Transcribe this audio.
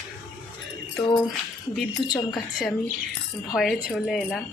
তো বিদ্যুৎ চমকাচ্ছে, আমি ভয়ে চলে এলাম।